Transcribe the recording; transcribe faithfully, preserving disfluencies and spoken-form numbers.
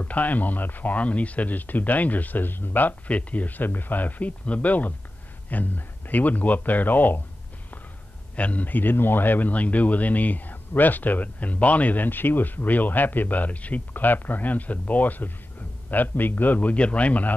Time on that farm, and he said it's too dangerous. It's about fifty or seventy-five feet from the building, and he wouldn't go up there at all. And he didn't want to have anything to do with any rest of it. And Bonnie then, she was real happy about it. She clapped her hands and said, "Boy," says, "that'd be good. We'll get Raymond out.